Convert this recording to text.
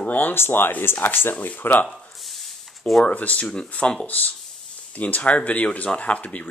Wrong slide is accidentally put up, or if a student fumbles, the entire video does not have to be